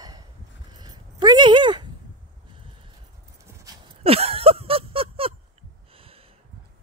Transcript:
Bring it here.